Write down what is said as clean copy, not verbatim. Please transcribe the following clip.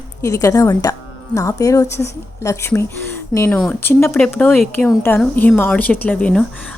ఇది కదా వంట. నా పేరు వచ్చేసి లక్ష్మి. నేను చిన్నప్పుడు ఎప్పుడో ఎక్కి ఉంటాను ఈ మామిడి చెట్లు అవిను.